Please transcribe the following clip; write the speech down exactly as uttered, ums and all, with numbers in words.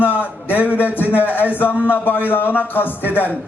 Devletine, ezanına, bayrağına kasteden.